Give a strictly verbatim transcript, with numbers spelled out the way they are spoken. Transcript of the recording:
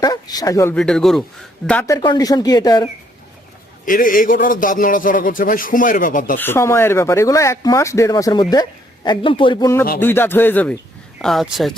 শাহিওয়াল ব্রিডের গরু। দাঁতের কন্ডিশন কি এটার? এর এই গোটার দাঁত নড়াচড়া করছে ভাই, সময়ের ব্যাপার দাঁত করতে। সময়ের ব্যাপার, এগুলো এক মাস দেড় মাসের মধ্যে একদম পরিপূর্ণ দুই দাঁত হয়ে যাবে। আচ্ছা।